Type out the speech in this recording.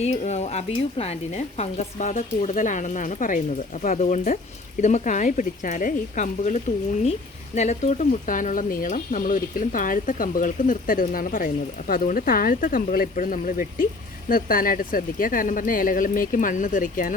ഈ അബിയു പ്ലാന്റിന് ഫംഗസ് ബാധ കൂടുതലാണെന്നാണ് പറയുന്നത്. അപ്പോൾ അതുകൊണ്ട് ഇത് കായ് പിടിച്ചാൽ ഈ കമ്പുകൾ തൂങ്ങി നിലത്തോട്ട് മുട്ടാനുള്ള നീളം നമ്മൾ ഒരിക്കലും താഴത്തെ കമ്പുകൾക്ക് നിർത്തരുതെന്നാണ് പറയുന്നത്. അപ്പോൾ അതുകൊണ്ട് താഴത്തെ കമ്പുകൾ എപ്പോഴും നമ്മൾ വെട്ടി നിർത്താനായിട്ട് ശ്രദ്ധിക്കുക. കാരണം പറഞ്ഞാൽ ഇലകളിലേക്ക് മണ്ണ് തെറിക്കാനോ